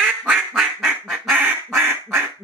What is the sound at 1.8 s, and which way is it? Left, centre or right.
Quack, right.